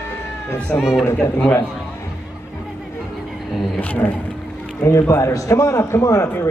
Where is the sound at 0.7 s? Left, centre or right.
Centre.